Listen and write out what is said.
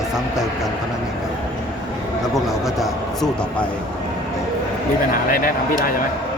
ซ้ำเติมกันเท่านั้นเองครับ แล้วพวกเราก็จะสู้ต่อไป มีปัญหาอะไรแนะนำพี่ได้ใช่ไหม?